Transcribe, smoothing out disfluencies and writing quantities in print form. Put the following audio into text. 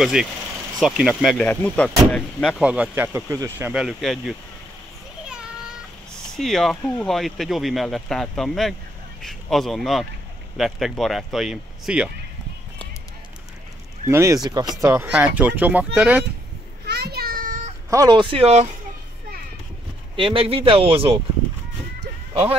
Szakinak meg lehet mutatni, meg meghallgatjátok közösen velük együtt. Szia! Szia! Húha, itt egy ovi mellett álltam meg, és azonnal lettek barátaim. Szia! Na nézzük azt a hátsó csomagteret. Halló, szia! Én meg videózok. Aha.